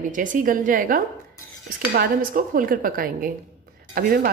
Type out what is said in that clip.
जैसे ही गल जाएगा उसके बाद हम इसको खोलकर पकाएंगे। अभी मैं।